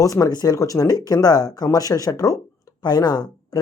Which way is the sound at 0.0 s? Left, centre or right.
Left.